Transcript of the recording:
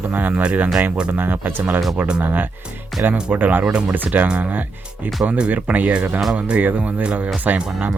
போட்டிருந்தாங்க. அந்த மாதிரி வெங்காயம் போட்டிருந்தாங்க, பச்சை மிளகாய் போட்டிருந்தாங்க, எல்லாமே போட்டு அறுவடை முடிச்சுட்டாங்க. இப்போ வந்து விற்பனை இருக்கிறதுனால வந்து எதுவும் வந்து இல்லை விவசாயம் பண்ணாமல்.